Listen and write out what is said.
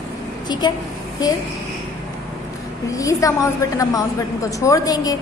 ठीक है। फिर release the mouse button, अब माउस बटन को छोड़ देंगे।